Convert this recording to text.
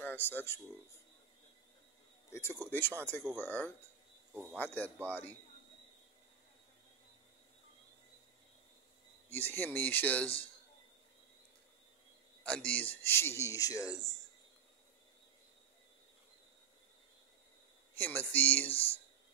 Transsexuals. They trying to take over Earth? Over my dead body. These Himishas and these Shihishas. Himothies.